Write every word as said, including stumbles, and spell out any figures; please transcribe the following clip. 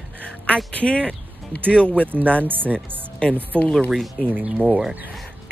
I can't deal with nonsense and foolery anymore.